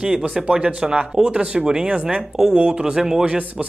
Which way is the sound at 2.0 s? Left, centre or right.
Right.